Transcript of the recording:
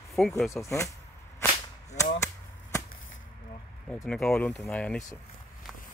Funke ist das, ne? Ja. Ja, so eine graue Lunte, naja, nicht so.